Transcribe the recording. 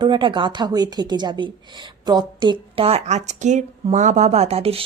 ঘটনাটা গাথা হয়ে থেকে যাবে। প্রত্যেকটা আজকের মা বাবা তাদের।